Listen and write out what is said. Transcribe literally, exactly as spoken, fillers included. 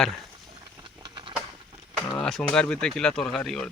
সুঙ্গার ভিতরে কিলা তরকারি ওর।